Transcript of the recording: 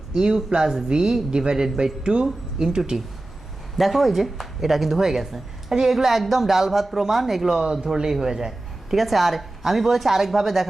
U plus V divided by two into T. দেখো, এই যে এটা কিন্তু হয়ে গেছে। এই যে এগুলো একদম ডাল ভাত প্রমাণ, এগুলো ধরলেই হয়ে যায়, ঠিক আছে? আর আমি বলেছি আরেকভাবে দেখা।